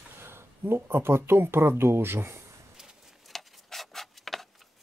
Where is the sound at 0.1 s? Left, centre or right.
Right.